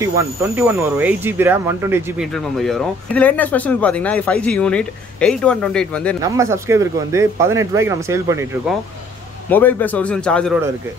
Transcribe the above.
21 வரும். 8 GB RAM, 120 GB internal memory வரும். இதில் என்ன ஸ்பெஷல் பார்த்தீங்கன்னா, 5G unit 8 128 வந்து நம்ம சப்ஸ்கிரைபருக்கு வந்து 18 ரூபாய்க்கு நம்ம சேல் பண்ணிட்டு இருக்கோம். Mobile plus original சார்ஜரோட இருக்குது.